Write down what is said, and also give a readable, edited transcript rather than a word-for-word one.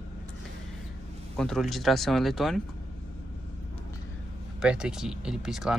Controle de tração eletrônico. Aperta aqui, ele pisca lá.